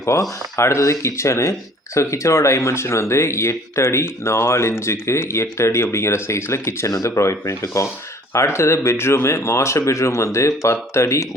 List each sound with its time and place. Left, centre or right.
0.0 s speech: left